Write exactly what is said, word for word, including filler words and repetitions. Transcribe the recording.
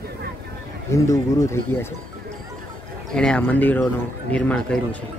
હિન્દુ ગુરુ થઈ ગયા છે. એણે આ મંદિરોનું નિર્માણ કર્યું છે.